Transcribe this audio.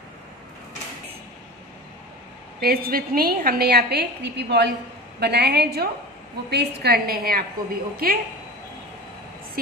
Paste with me. हमने यहाँ पे क्रीपी बॉल बनाए हैं जो वो पेस्ट करने हैं आपको भी। ओके।